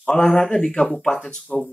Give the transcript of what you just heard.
Olahraga di Kabupaten Sukabumi.